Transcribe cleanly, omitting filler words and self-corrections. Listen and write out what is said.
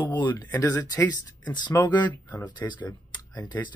And does it taste and smell good? I don't know if it tastes good. I didn't taste it.